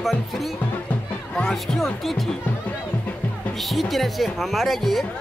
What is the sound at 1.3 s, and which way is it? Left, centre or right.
Speech, centre.